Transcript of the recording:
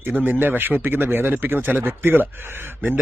ഇന്ന് നിന്നെ വിഷമിപ്പിക്കുന്ന, വേദനിപ്പിക്കുന്ന ചില വ്യക്തികൾ നിന്റെ